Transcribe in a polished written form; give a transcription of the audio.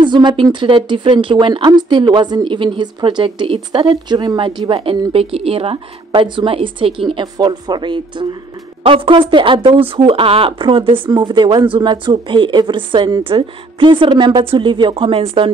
Zuma being treated differently when Amsteel wasn't even his project? It started during Madiba and Mbeki era, but Zuma is taking a fall for it. Of course, there are those who are pro this move. They want Zuma to pay every cent. Please remember to leave your comments down.